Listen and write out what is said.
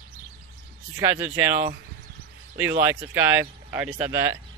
Subscribe to the channel. Leave a like, subscribe. I already said that.